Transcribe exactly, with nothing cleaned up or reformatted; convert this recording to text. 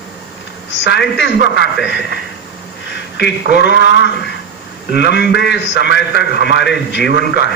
Scientist बताते हैं कि कोरोना लंबे समय तक हमारे जीवन का।